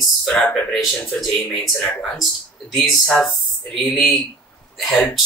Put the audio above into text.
For our preparation for JEE Mains and Advanced. These have really helped.